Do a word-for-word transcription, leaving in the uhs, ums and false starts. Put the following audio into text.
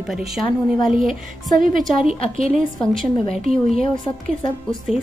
परेशान होने वाली है। सभी बेचारी अकेले इस फंक्शन में बैठी हुई है और सबके सब उससे।